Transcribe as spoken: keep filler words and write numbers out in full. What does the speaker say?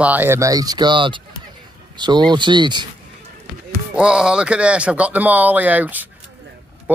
Fire, mate, God. Sorted. Whoa, look at this. I've got the Marley out.